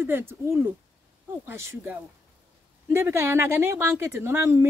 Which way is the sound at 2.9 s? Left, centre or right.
Right.